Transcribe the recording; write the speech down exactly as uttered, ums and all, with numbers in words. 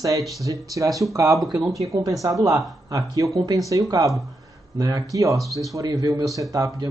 Se a gente tirasse o cabo que eu não tinha compensado lá. Aqui eu compensei o cabo, né? Aqui, ó, se vocês forem ver o meu setup de